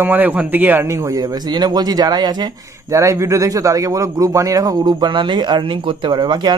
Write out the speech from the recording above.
তোমাদের ওখান থেকে আর্নিং হয়ে যাবে। সেই জন্য বলছি যারাই আছে, যারাই ভিডিও দেখছো তাদেরকে বলো গ্রুপ বানিয়ে রাখো, গ্রুপ বানালেই আর্নিং করতে পারবে। বাকি।